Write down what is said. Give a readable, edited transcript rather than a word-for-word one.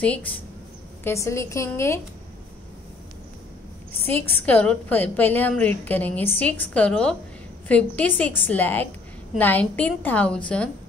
6 कैसे लिखेंगे? 6 करोड़, पहले हम रीड करेंगे। 6 crore 56 lakh 19,000।